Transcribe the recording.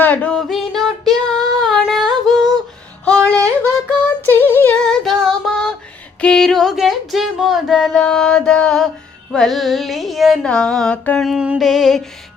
ನಡುವಿನೊಡ್ಯಾಣವು ಹೊಳೆವ ಕಾಂಚಿಯ ಧಾಮ, ಕಿರುಗೆಜ್ಜೆ ಮೊದಲಾದ ವಲ್ಲಿಯ ನಾ ಕಂಡೆ.